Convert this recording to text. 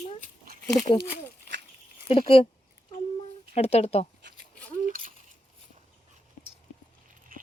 എടുക്ക് എടുക്ക്, എടുത്തെടുത്തോ.